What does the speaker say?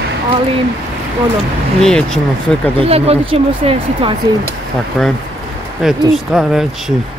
Ali, ono, Nije ćemo sve kad dođemo. Prilagodit ćemo se situaciji. Tako je. Eto, šta reći.